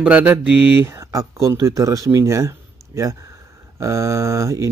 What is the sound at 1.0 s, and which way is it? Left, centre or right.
A man's voice, right.